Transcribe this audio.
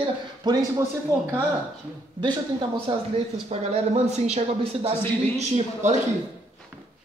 Porém, se você focar, deixa eu tentar mostrar as letras pra galera. Mano, você enxerga o abecedário direitinho. Olha aqui.